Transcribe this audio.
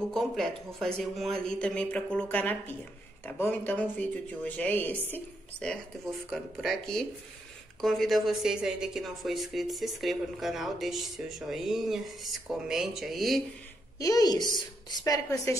Completo. Vou fazer um ali também pra colocar na pia, tá bom? Então, o vídeo de hoje é esse, certo? Eu vou ficando por aqui. Convido a vocês ainda que não for inscrito, se inscreva no canal, deixe seu joinha, se comente aí. E é isso. Espero que vocês